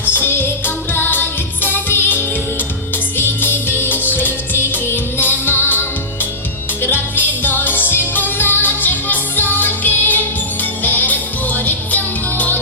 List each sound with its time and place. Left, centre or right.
0.1 s music: left
6.9 s music: left